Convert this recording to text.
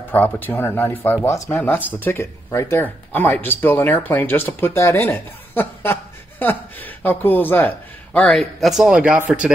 Prop with 295 watts, man, that's the ticket right there. I might just build an airplane just to put that in it. How cool is that? All right, that's all I've got for today.